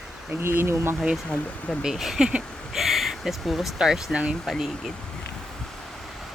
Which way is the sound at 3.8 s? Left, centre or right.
Centre.